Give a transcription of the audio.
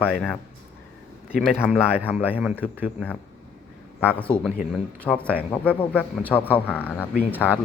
ไปนะครับ ที่ไม่ทำลายทำอะไรให้มันทึบๆนะครับ ปลากระสูบมันเห็นมันชอบแสงแวบๆแวบๆมันชอบเข้าหานะครับ วิ่งชาร์จ